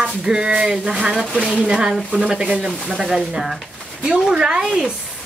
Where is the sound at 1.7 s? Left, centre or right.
Centre.